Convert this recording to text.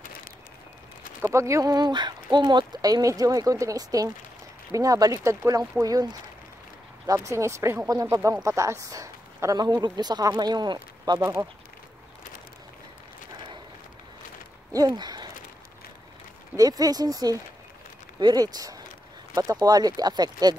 Kapag yung kumot ay medyo may konting stain, binabaligtad ko lang po yun. Tapos ini-spray ko ng pabango pataas para mahulog nyo sa kama yung pabango. Yun. The efficiency we reach, but the quality affected.